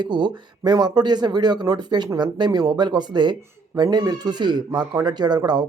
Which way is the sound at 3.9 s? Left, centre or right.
Right.